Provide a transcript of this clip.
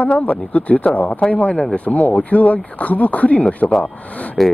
難波に行くって言ったら当たり前なんです。もう9割9分9厘の人が、